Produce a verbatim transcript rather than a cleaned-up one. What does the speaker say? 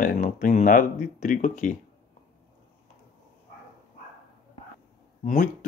É, não tem nada de trigo aqui. Muito.